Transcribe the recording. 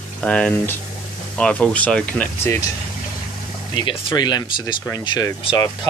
And I've also connected, you get three lengths of this green tube, so I've cut